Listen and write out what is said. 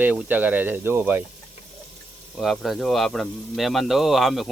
ઊંચા કરે છે. જો ભાઈ, આપણે જો આપણે મહેમાન તો સામે.